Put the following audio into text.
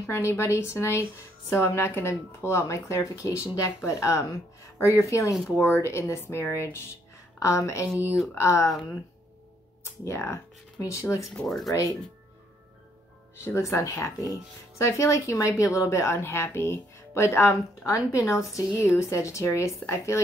For anybody tonight, so I'm not going to pull out my clarification deck, but or you're feeling bored in this marriage, and you, yeah, I mean, she looks bored, right? She looks unhappy. So I feel like you might be a little bit unhappy, but unbeknownst to you, Sagittarius, I feel like